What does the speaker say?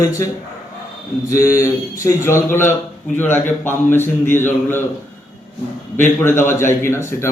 হয়েছে যে সেই জলগুলো পুজোর আগে পাম্প মেশিন দিয়ে জলগুলো বের করে দেওয়া যায় কিনা সেটা।